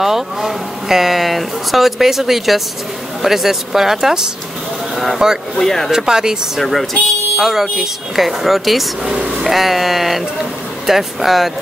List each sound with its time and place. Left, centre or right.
0.0 s speech: centre
4.9 s vehicle: centre
5.6 s speech: centre
5.9 s speech: centre
6.6 s speech: centre
9.0 s speech: centre